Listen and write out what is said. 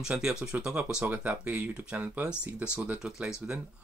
शांति आप सब श्रोताओं का, आपका स्वागत है आपके यूट्यूब चैनल पर seek the soul the truth lies within.